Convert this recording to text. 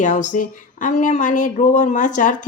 આવશે. આમને માને ડ્રોવરમાં ચારથી.